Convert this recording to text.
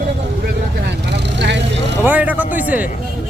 ও ভাই, এটা কত হইছে?